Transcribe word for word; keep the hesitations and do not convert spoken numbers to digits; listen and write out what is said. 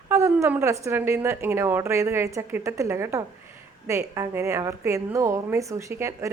അതൊന്നും നമ്മുടെ റെസ്റ്റോറൻറ്റിൽ നിന്ന് ഇങ്ങനെ ഓർഡർ ചെയ്ത് കഴിച്ചാൽ കിട്ടത്തില്ല കേട്ടോ. ദേ അങ്ങനെ അവർക്ക് എന്നും ഓർമ്മയിൽ സൂക്ഷിക്കാൻ ഒരു.